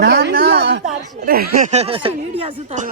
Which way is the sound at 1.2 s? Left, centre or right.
Right.